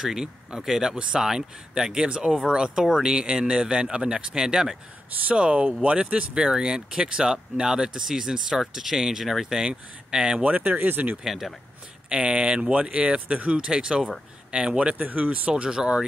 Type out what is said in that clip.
Treaty, okay, that was signed, that gives over authority in the event of a next pandemic. So what if this variant kicks up now that the season starts to change and everything? And what if there is a new pandemic? And what if the WHO takes over? And what if the WHO's soldiers are already